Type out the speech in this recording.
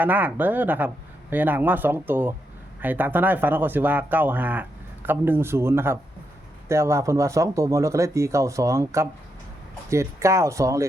นาคเด้อนะครับพญานาคมาสองตัวให้ตามทนายฝันเขาสิว่า95กับ10นะครับ แต่ว่าเพิ่นว่าสองตัวหมดแล้วก็เลยตี92กับ792เลข